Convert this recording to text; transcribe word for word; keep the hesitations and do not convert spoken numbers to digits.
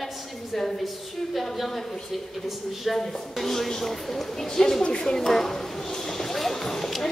Même si vous avez super bien répété, et bien c'est jamais fini. Avec du film.